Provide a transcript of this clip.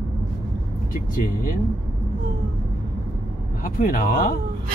직진. 하품이 나와?